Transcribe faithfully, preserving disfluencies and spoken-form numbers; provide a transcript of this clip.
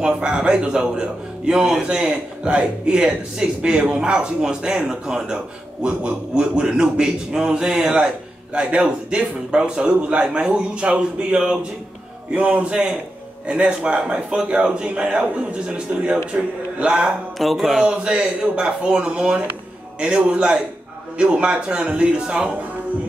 Point five acres over there. You know what I'm saying? Like, he had the six bedroom house. He wasn't staying in a condo with, with, with, with a new bitch. You know what I'm saying? Like, like that was the difference, bro. So it was like, man, who you chose to be your O G? You know what I'm saying? And that's why, man, fuck your O G, man. I, we was just in the studio tripping, live. Okay. You know what I'm saying? It was about four in the morning. And it was like, it was my turn to lead a song.